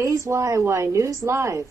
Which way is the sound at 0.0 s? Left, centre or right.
Right.